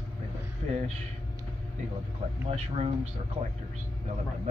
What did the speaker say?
They love fish. They love to collect mushrooms. They're collectors. They love to